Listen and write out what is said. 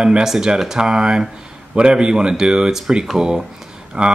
Message at a time, whatever you want to do. It's pretty cool.